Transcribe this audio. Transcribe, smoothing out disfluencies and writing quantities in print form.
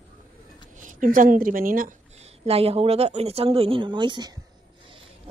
ꯌꯨꯝ ꯆꯪꯗ꯭ꯔꯤꯕꯅꯤꯅ ꯂꯥꯏ ꯌꯥꯍꯧꯔꯒ ꯑꯣꯏꯅ ꯆꯪꯗꯣꯏꯅꯤ ꯅꯣꯅꯣꯏꯁꯦ꯫